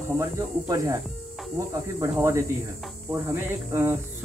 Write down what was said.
हमारी जो उपज है वो काफ़ी बढ़ावा देती है और हमें एक।